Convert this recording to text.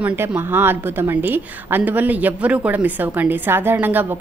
అంటే మహా అద్భుతం అండి. అందువల్ల ఎవ్వరూ కూడా మిస్ అవ్వకండి. సాధారణంగా